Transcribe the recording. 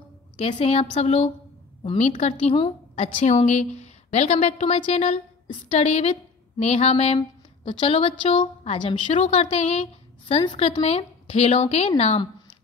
कैसे हैं आप सब लोग? उम्मीद करती हूँ अच्छे होंगे। Welcome back to my channel study with Neha ma'am. तो चलो बच्चों, आज हम शुरू करते हैं संस्कृत में खेलों के नाम।